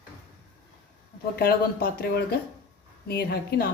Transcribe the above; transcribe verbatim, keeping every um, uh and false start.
ಅಥವಾ ಕೆಳಗೊಂದು ಪಾತ್ರೆ ಒಳಗೆ ನೀರು ಹಾಕಿ ನಾನು.